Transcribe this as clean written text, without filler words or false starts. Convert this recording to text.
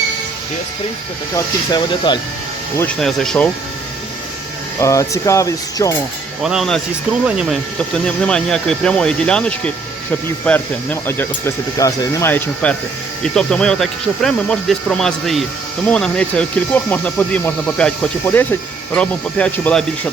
І ось, в принципі, така от кінцева деталь. Влучно я зайшов. Цікавість в чому? Вона у нас зі скругленнями, тобто немає ніякої прямої діляночки, щоб її вперти. Ось Костя підказує, немає чим вперти. І тобто ми отак, якщо впремо, ми можемо десь промазати її. Тому вона гнеться від кількох, можна по дві, можна по 5, хоч і по 10. Робимо по 5, щоб була більша.